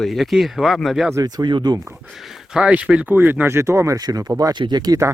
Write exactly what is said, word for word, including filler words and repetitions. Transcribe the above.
Які вам нав'язують свою думку. Хай шпилькують на Житомирщину, побачать, які там.